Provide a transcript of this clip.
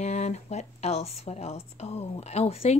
And what else? What else? Oh, thank